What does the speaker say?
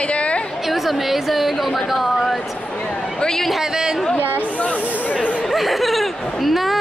It was amazing, oh my god. Were you in heaven? Yes.